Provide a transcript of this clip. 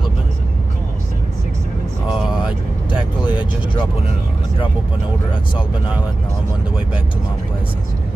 Sullivan. Actually, I just dropped off an order at Sullivan Island. Now I'm on the way back to Mount Pleasant.